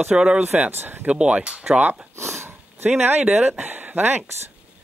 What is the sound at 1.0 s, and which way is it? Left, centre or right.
Speech, right.